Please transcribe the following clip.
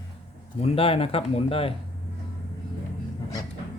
หมุนได้นะครับ หมุนได้ นะครับ